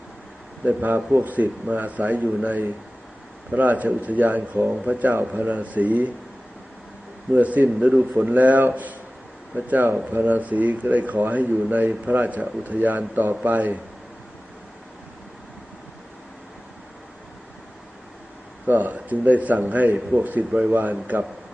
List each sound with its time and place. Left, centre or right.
0.6 s a man's voice: right
7.3 s a man's voice: right
18.6 s a man's voice: right